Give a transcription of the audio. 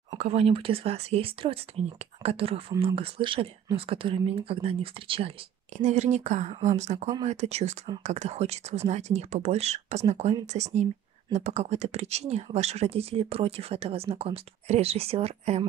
У кого-нибудь из вас есть родственники, о которых вы много слышали, но с которыми никогда не встречались? И наверняка вам знакомо это чувство, когда хочется узнать о них побольше, познакомиться с ними, но по какой-то причине ваши родители против этого знакомства. Режиссер М.